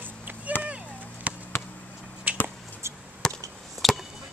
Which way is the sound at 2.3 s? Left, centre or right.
Right.